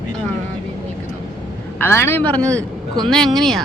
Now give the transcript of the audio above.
അതാണ് ഞാൻ പറഞ്ഞത്, കുന്ന എങ്ങനെയാ.